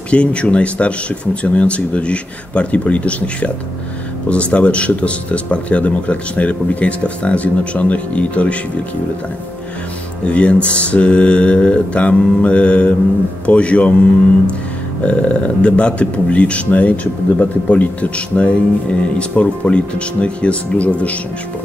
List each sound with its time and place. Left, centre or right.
0.1 s speech: centre
10.2 s speech: centre
15.0 s speech: centre